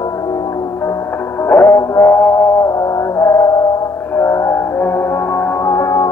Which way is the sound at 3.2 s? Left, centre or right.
Left.